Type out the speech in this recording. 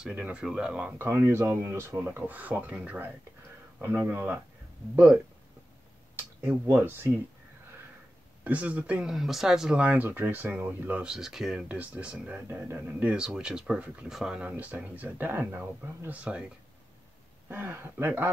It didn't feel that long. Kanye's album just felt like a fucking drag. I'm not gonna lie. But it was. See, this is the thing. Besides the lines of Drake saying, oh, he loves his kid, this, this, and that, that, that, and this, which is perfectly fine. I understand he's a dad now, but I'm just like, I